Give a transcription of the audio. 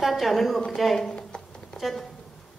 چانن مک جائے۔